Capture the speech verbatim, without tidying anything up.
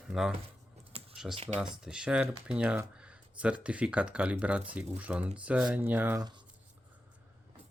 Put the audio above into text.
Na szesnastego sierpnia. Certyfikat kalibracji urządzenia.